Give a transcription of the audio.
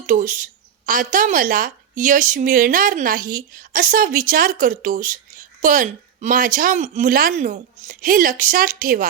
आता मला यश मिळणार नाही असा विचार करतोस, पण माझ्या मुलांनो, हे लक्षात ठेवा.